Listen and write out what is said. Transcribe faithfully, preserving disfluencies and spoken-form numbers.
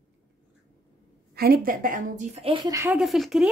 هنبدأ بقى نضيف آخر حاجة في الكريم.